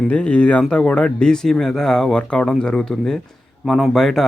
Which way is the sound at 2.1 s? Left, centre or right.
Left.